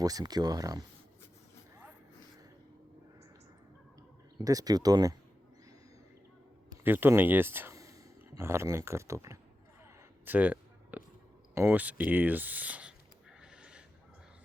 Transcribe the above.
8 кілограм. Десь півтони. Півтони є гарної картоплі. Це ось із.